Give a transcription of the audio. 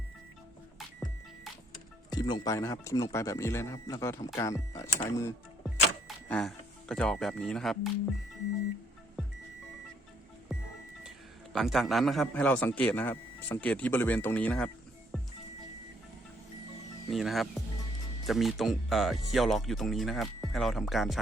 ทิ่มลงไปนะครับ ทิ่มลงไปแบบนี้เลยนะครับ แล้วก็ทำการใช้มือ ก็จะออกแบบนี้นะครับ หลังจากนั้นนะครับ ให้เราสังเกตนะครับ สังเกตที่บริเวณตรงนี้นะครับ นี่นะครับ จะมีตรงเขี้ยวล็อกอยู่ตรงนี้นะครับ ให้เราทำการใช้